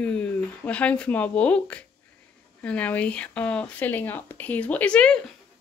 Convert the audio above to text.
We're home from our walk and now we are filling up his, what is it?